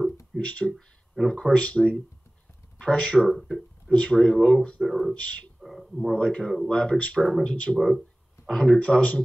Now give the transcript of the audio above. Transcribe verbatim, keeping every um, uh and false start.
Used to. And of course, the pressure is very low there. It's uh, more like a lab experiment. It's about a hundred thousand.